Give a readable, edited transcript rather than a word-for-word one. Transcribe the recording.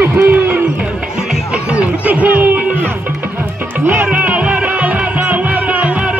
دخول ورا ورا ورا ورا.